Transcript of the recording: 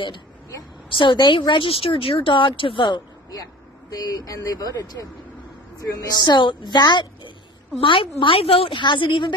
Yeah. So they registered your dog to vote. Yeah. They voted too. Through mail. So that my vote hasn't even been.